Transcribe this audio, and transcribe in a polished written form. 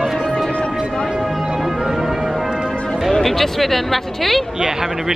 We've just ridden Ratatouille. Yeah, having a really